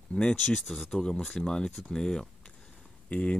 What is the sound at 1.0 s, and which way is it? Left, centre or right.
Speech, centre.